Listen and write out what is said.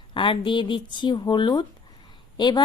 আর দিয়ে দিচ্ছি হলুদ। এবার